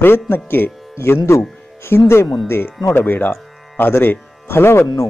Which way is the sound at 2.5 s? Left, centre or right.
Left.